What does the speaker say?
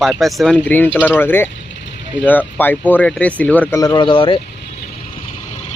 557 green colour ಒಳಗೆ ರೀ. ಇದು 548 ರೀ, ಸಿಲ್ವರ್ ಕಲರ್ ಒಳಗೆ ಅದಾವ ರೀ.